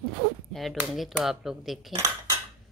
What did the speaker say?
Add होंगे, तो आप लोग देखें।